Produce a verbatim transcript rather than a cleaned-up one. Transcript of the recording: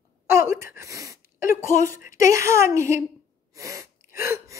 Out. And of course, they hang him.